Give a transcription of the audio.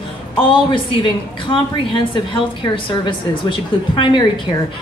All receiving comprehensive healthcare services, which include primary care,